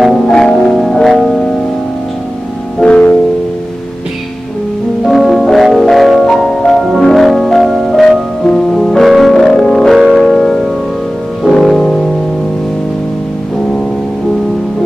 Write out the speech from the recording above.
(no speech)